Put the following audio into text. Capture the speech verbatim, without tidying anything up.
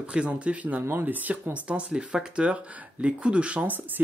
Présenter finalement les circonstances, les facteurs, les coups de chance. C'est